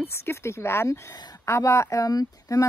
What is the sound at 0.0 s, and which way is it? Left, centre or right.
Speech, left.